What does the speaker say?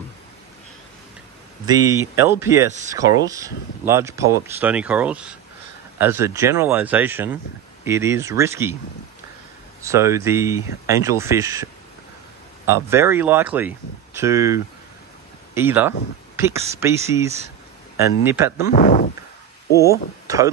The LPS corals, large polyp stony corals, as a generalization, it is risky. So the angelfish are very likely to either pick species and nip at them, or totally.